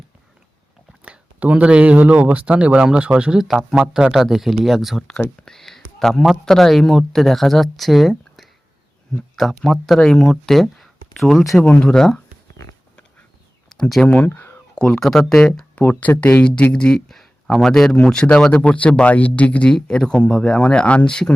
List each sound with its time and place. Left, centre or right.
1.0 s speech: right; by 5.0 s centre
5.5 s a sound: centre
6.0 s a man's voice: centre
11.6 s speech: left
11.9 s speech: centre
13.7 s a sound: centre
14.3 s a sound: left
14.8 s speech: centre
15.0 s speech: centre
15.8 s speech: left
19.7 s speech: centre